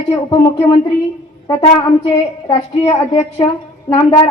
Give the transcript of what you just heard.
उपमुख्यमंत्री तथा आमचे राष्ट्रीय अध्यक्ष नामदार.